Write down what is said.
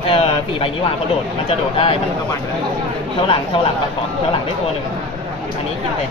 สี่ใบนี้วางเขาโดดมันจะโดดได้มัน แถวหลังแถวหลังประกอบแถวหลังได้ตัวหนึ่ง อันนี้กินไป